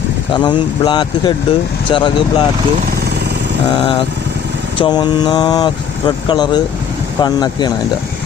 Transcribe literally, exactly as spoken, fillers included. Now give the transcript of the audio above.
കാരണം black head, ചിറക് black, ചുമന്ന റെഡ് കളറ് കണ്ണൊക്കെയാണ് അതിന്റെ.